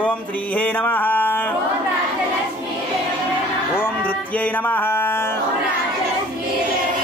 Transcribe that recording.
ఓం శ్రీహే నమః. ఓం నృత్యై నమః.